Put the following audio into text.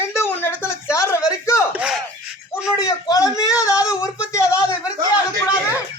மீண்டும் உன்னிடத்துல சேர்ற வரைக்கும் உன்னுடைய குழம்பே ஏதாவது உற்பத்தி ஏதாவது விருத்தி ஆகக்கூடாது.